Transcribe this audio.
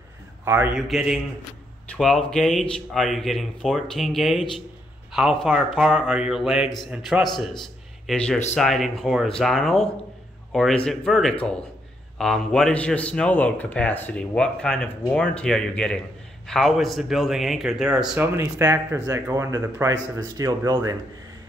Are you getting 12 gauge? Are you getting 14 gauge? How far apart are your legs and trusses? Is your siding horizontal or is it vertical? What is your snow load capacity? What kind of warranty are you getting? How is the building anchored? There are so many factors that go into the price of a steel building.